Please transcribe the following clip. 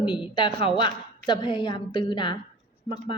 หนีแต่เขาอะจะพยายามตื้อนะ มากๆ